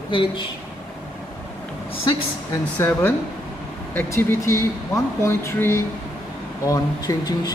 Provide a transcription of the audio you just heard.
Page 6 and 7, activity 1.3 on changing.